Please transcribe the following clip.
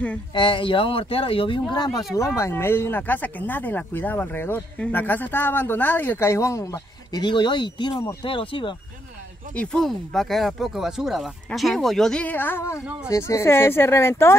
Llevaba un mortero y yo vi un gran basurón, va, en medio de una casa que nadie la cuidaba alrededor. La casa estaba abandonada y el callejón, va. Y digo yo, y tiro el mortero, así, va. Y ¡pum! Va a caer a poco basura, va. Chivo, yo dije, ah, va. Se reventó.